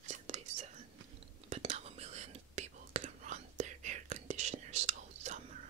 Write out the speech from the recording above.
They said. But now a million people can run their air conditioners all summer.